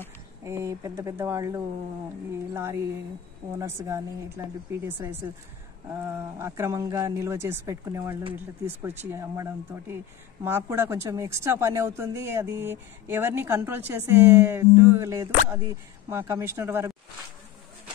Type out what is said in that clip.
ఈ పెద్ద పెద్ద వాళ్ళు, ఈ లారీ ఓనర్స్ కానీ ఇట్లాంటి పీడిఎస్ రైస్ అక్రమంగా నిల్వ చేసి పెట్టుకునే వాళ్ళు ఇట్లా తీసుకొచ్చి అమ్మడంతో మాకు కూడా కొంచెం ఎక్స్ట్రా పని అవుతుంది. అది ఎవరిని కంట్రోల్ చేసేట్టు లేదు. అది మా కమిషనర్ వరకు.